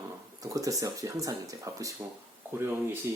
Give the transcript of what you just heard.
눈코 뜰 새 없이 항상 이제 바쁘시고 고령이신.